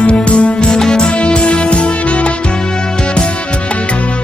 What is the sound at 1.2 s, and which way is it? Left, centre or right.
Music, left.